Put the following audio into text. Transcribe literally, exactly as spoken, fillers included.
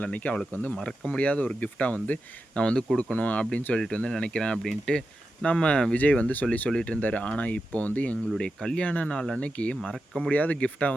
அன்னைக்கு அவளுக்கு வந்து மறக்க முடியாத ஒரு கிஃப்டாக வந்து நான் வந்து கொடுக்கணும் அப்படின்னு சொல்லிட்டு வந்து நினைக்கிறேன் அப்படின்ட்டு நம்ம விஜய் வந்து சொல்லி சொல்லிட்டு இருந்தார். ஆனால் இப்போ வந்து எங்களுடைய கல்யாண நாள் அன்னைக்கு மறக்க முடியாத கிஃப்டாக.